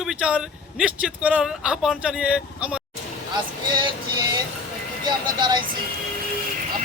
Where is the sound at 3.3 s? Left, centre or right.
Centre.